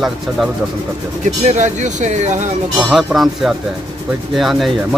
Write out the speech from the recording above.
लाख श्रद्धालु दर्शन करते हैं। कितने राज्यों से यहाँ, मतलब हर प्रांत से आते हैं, कोई यहाँ नहीं है।